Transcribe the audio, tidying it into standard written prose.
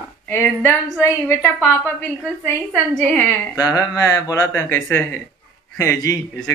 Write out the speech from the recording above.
एकदम सही बेटा, पापा बिल्कुल सही समझे हैं। तब मैं बोला था कैसे है जी, ऐसे।